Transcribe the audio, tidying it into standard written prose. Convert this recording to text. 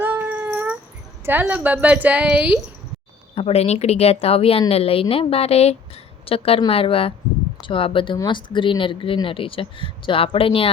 ચાલો બાબા જાય. આપણે નીકળી ગયા હતા અવ્યાનને લઈને બારે ચક્કર મારવા. જો આ બધું મસ્ત ગ્રીનરી ગ્રીનરી છે. જો આપણે ત્યાં.